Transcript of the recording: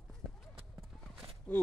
Ooh.